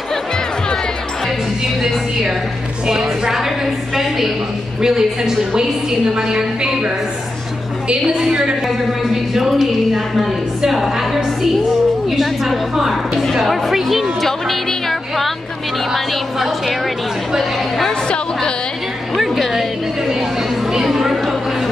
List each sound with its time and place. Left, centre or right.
1.8 s a woman's voice: centre
3.9 s a sound: centre
4.8 s a woman's voice: right
8.2 s a woman's voice: right
8.6 s a woman's voice: centre
12.2 s a woman's voice: centre
15.9 s a woman's voice: centre
19.1 s music: centre
20.7 s a sound: centre